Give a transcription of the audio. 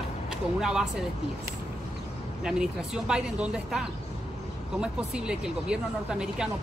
Con una base de espías. La administración Biden, ¿dónde está? ¿Cómo es posible que el gobierno norteamericano